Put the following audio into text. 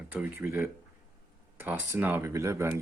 Tabii ki bir de Tahsin abi bile ben.